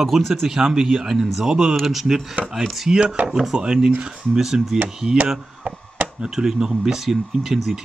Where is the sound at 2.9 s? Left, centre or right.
Right.